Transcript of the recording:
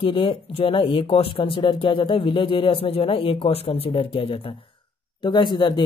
के लिए जो है ना ये कॉस्ट कंसिडर किया जाता है, विलेज एरियाज में जो है ना ये कॉस्ट कंसिडर किया जाता है। तो गाइस इधर।